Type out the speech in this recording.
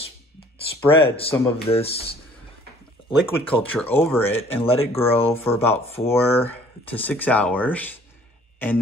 Spread some of this liquid culture over it and let it grow for about 4 to 6 hours. And